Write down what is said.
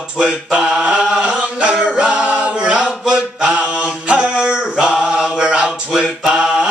Outward bound, hurrah, we're outward bound, hurrah, we're outward bound.